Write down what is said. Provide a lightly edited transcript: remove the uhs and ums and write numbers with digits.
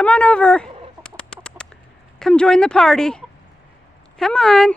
Come on over. Come join the party. Come on.